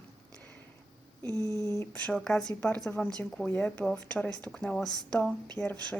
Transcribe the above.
I przy okazji bardzo Wam dziękuję, bo wczoraj stuknęło 100 pierwszych.